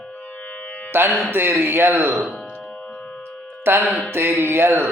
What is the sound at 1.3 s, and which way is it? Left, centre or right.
Speech, right.